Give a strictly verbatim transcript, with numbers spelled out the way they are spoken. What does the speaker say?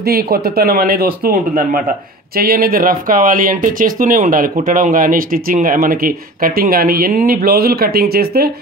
కొత్తతనం అనేది వస్తూ ఉంటుంది అనమాట. చెయ్యి అనేది రఫ్ కావాలి అంటే చేస్తూనే ఉండాలి. కుట్టడం కానీ, స్టిచ్చింగ్ మనకి కటింగ్ కానీ, ఎన్ని బ్లౌజులు కటింగ్ చేస్తే.